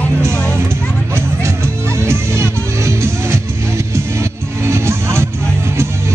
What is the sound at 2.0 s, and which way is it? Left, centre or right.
Music, right.